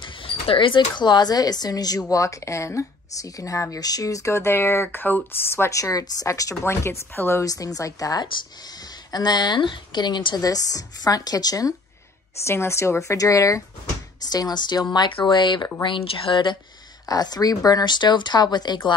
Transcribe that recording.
There is a closet as soon as you walk in, so you can have your shoes go there, coats, sweatshirts, extra blankets, pillows, things like that. And then getting into this front kitchen, stainless steel refrigerator, stainless steel microwave, range hood, 3-burner stovetop with a glass.